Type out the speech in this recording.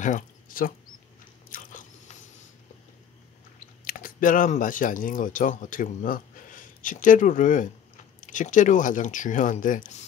그죠? 특별한 맛이 아닌 거죠. 어떻게 보면 식재료가 가장 중요한데.